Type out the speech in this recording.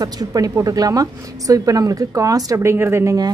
Substitute பண்ணி போட்டுக்கலாமா? So இப்போ நம்மளுக்கு காஸ்ட் அப்படிங்கிறது என்னங்க?